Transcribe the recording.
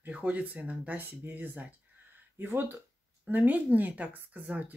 Приходится иногда себе вязать. И вот намедни, так сказать,